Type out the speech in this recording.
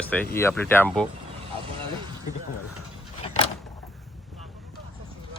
ही आपली टेम्पो.